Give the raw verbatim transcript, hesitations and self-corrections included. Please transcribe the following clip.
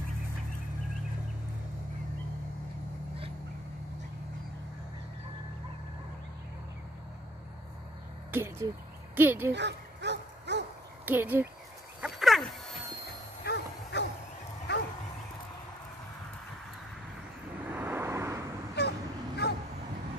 Get it, dude. Get it, dude. Get it, dude.